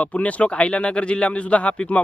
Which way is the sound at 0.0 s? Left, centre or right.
Left.